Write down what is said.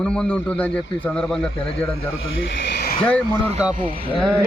మునుముందు ఉంటుందని చెప్పి ఈ సందర్భంగా తెలియజేయడం జరుగుతుంది. జై మున్నూరు కాపు.